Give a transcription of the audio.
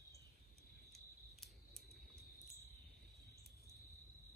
(no speech)